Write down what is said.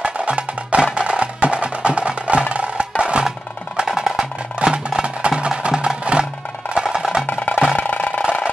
(no speech)